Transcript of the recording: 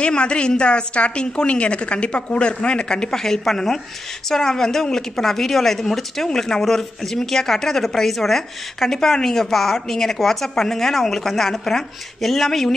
அதே மாதிரி இந்த ஸ்டார்டிங்க்கும் நீங்கள் எனக்கு கண்டிப்பாக கூட இருக்கணும், எனக்கு கண்டிப்பாக ஹெல்ப் பண்ணணும். ஸோ நான் வந்து உங்களுக்கு இப்போ நான் வீடியோவில் இது முடிச்சுட்டு உங்களுக்கு நான் ஒரு ஒரு ஜிமிக்கியாக காட்டுறேன். அதோட ப்ரைஸோட கண்டிப்பாக நீங்கள் எனக்கு வாட்ஸ்அப் பண்ணுங்கள், நான் உங்களுக்கு வந்து அனுப்புகிறேன். எல்லாமே.